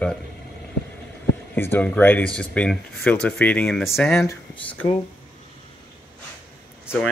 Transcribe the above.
But he's doing great. He's just been filter feeding in the sand, which is cool. So.